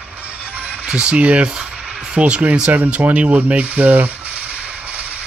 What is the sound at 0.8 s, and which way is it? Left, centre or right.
Speech, centre.